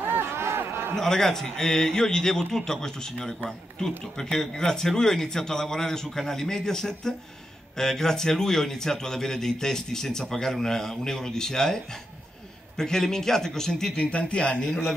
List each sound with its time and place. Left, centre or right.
0.0 s a sound: right
0.9 s a man's voice: centre
4.2 s a man's voice: centre
13.9 s a man's voice: centre